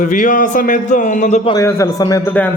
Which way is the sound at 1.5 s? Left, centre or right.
Centre.